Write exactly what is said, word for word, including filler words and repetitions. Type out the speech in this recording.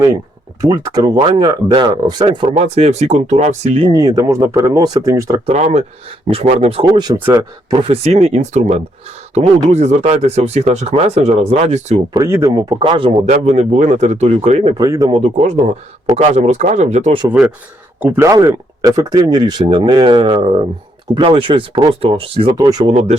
Пульт керування, де вся інформація, всі контура, всі лінії, де можна переносити між тракторами, між хмарним сховищем. Це професійний інструмент. Тому, друзі, звертайтеся у всіх наших месенджерах, з радістю приїдемо, покажемо, де б ви не були на території України, приїдемо до кожного, покажемо, розкажемо, для того, щоб ви купляли ефективні рішення, не купляли щось просто із-за того, що воно дешеве.